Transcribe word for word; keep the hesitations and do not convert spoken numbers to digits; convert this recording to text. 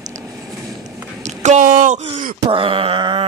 Goal!